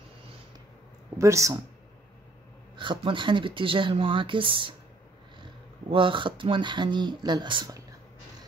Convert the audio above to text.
وبرسم خط منحني باتجاه المعاكس وخط منحني للأسفل.